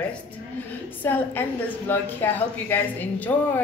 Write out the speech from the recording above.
So I'll end this vlog here. I hope you guys enjoy.